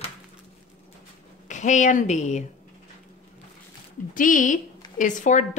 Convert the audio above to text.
Candy. D is for